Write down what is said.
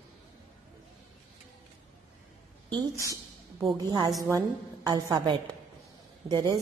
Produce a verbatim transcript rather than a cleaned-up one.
Each bogie has one alphabet. There is.